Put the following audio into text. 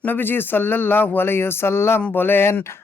নবীজি সাল্লাল্লাহু আলাইহি ওয়াসাল্লাম বলেন,